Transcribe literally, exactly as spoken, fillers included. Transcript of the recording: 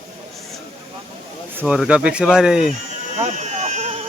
स्वर्गापेक्षा भारी आहे.